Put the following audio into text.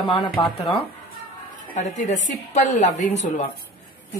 பாத்திரம். அடுத்து இதை சிப்பல் அப்படின்னு சொல்லுவாங்க. இந்த